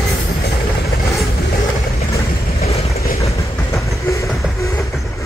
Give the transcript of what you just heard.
(no speech)